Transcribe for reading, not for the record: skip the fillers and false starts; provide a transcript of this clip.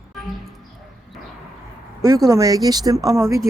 Uygulamaya geçtim ama video